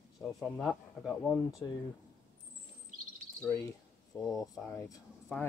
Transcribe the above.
So from that I got 1, 2, 3, 4, 5, 5.